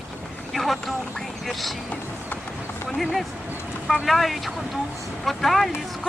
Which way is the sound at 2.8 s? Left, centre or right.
Centre.